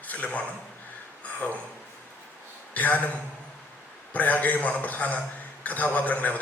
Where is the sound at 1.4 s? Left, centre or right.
Left.